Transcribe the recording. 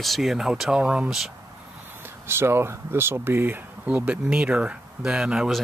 See in hotel rooms. So this will be a little bit neater than I was.